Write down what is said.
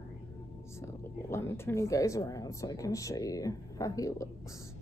So let me turn you guys around so I can show you how he looks.